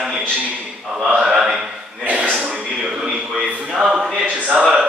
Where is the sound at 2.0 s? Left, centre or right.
Right.